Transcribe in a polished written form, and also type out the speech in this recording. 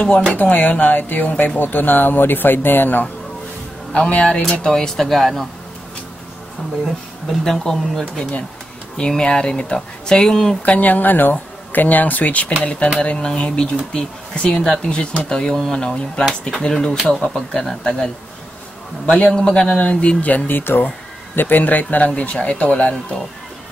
Subukan dito ngayon, ito yung 502 na modified na yan, no. Ang may-ari nito is taga ano, saan ba yun? Bandang Commonwealth, ganyan. Yung may-ari nito. So yung kanyang ano, kanyang switch pinalitan na rin ng heavy duty. Kasi yung dating switch nito, yung ano, yung plastic, nilulusaw kapag ka natagal. Bali, ang gumagana na lang din dyan dito, left and right na lang din siya. Ito wala na to.